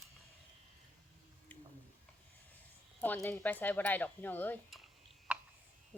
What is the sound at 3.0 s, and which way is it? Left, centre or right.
Speech, centre.